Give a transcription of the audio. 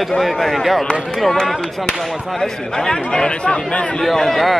Everything out, bro. Because you know, running 3 channels at one time, that shit draining, bro. That shit be mental. Yeah, on God.